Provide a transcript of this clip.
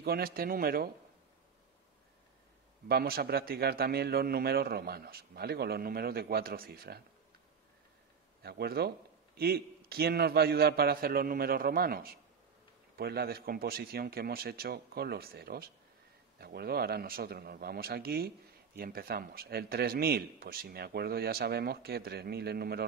Con este número vamos a practicar también los números romanos, ¿vale? Con los números de cuatro cifras, ¿de acuerdo? ¿Y quién nos va a ayudar para hacer los números romanos? Pues la descomposición que hemos hecho con los ceros, ¿de acuerdo? Ahora nosotros nos vamos aquí y empezamos. El 3000, pues si me acuerdo ya sabemos que 3000 en números